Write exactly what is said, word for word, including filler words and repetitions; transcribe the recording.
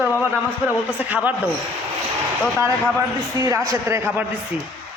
বাবা নামাজ পড়ে বলতেছে খাবার দাও, তো তারে খাবার দিছি, রাশেদরে খাবার দিছি।